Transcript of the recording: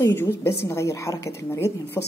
يجوز بس نغير حركة المريض ينفصل.